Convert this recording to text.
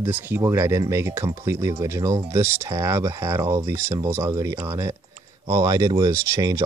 This keyboard, I didn't make it completely original. This tab had all of these symbols already on it. All I did was change